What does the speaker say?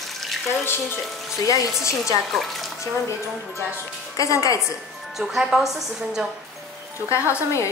加入清水，水要一次性加够，千万别中途加水。盖上盖子，煮开煲40分钟。煮开后，上面有。